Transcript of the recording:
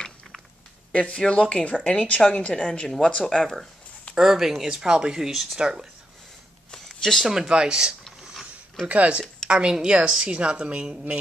If you're looking for any Chuggington engine whatsoever, Irving is probably who you should start with. Just some advice. Because, I mean, yes, he's not the main.